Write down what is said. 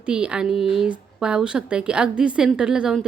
ती आणि पाहू शकताय की अगदी सेंटरला जाऊन.